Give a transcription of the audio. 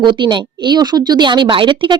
গতি নাই। এই ওষুধ যদি আমি বাইরের থেকে।